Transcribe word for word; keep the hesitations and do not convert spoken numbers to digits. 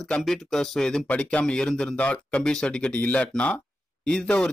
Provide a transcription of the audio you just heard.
Computer course எதுவும் படிக்காம இருந்திருந்தால், கம்ப்யூட்டர் சர்டிஃபிகேட் இல்லாட்டினா இந்த ஒரு.